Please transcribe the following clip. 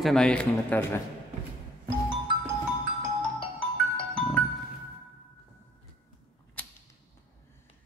На верхнем этаже.